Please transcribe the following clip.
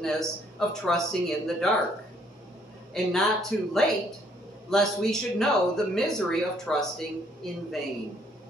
Of trusting in the dark, and not too late, lest we should know the misery of trusting in vain.